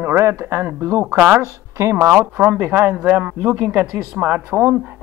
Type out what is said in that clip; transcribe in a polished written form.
red and blue cars came out from behind them, looking at his smartphone.